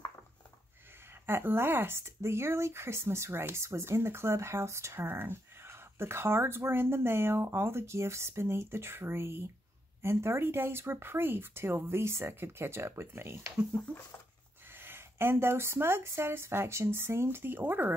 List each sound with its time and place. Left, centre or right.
1.2 s speech: right
13.8 s a sound: centre
14.7 s speech: right